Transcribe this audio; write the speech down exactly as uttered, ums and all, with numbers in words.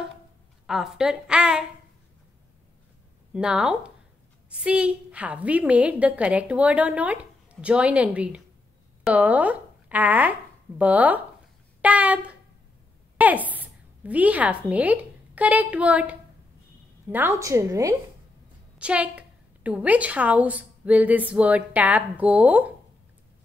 After A. Now, see, have we made the correct word or not? Join and read. T, A, B, tab. Yes, we have made correct word. Now children, check to which house will this word tab go?